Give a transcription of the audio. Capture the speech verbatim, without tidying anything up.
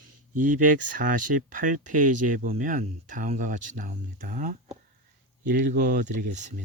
이백사십팔 페이지에 보면 다음과 같이 나옵니다. 읽어드리겠습니다.